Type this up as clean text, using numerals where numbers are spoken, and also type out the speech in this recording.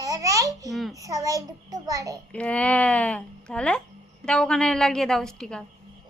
সবাই ঢুকতে পারে। হ্যাঁ, তাহলে দাও, ওখানে লাগিয়ে দাও স্টিকার।